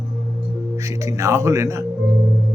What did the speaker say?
সেটি না হলে না।